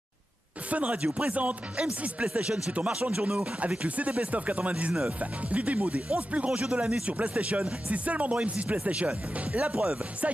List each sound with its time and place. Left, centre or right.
0.7 s speech: right